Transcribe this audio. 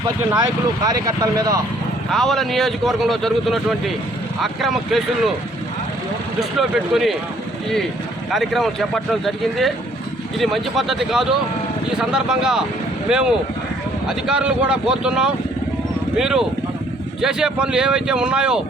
Party నాయకులు, కార్యకర్తల మీద కావలి నియోజకవర్గంలో జరుగుతున్నటువంటి అక్రమ కేసులను దృష్టిలో పెట్టుకుని ఈ కార్యక్రమం చేపట్టడం జరిగింది. ఇది మంచి పద్ధతి కాదు. ఈ సందర్భంగా మేము అధికారులు కూడా కోరుతున్నాం, మీరు చేసే పనులు ఏవైతే ఉన్నాయో.